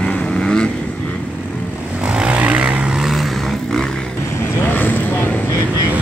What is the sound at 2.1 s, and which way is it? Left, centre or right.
Vehicle, centre.